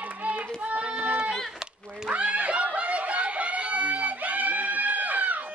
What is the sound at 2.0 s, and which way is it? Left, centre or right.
Snicker, right.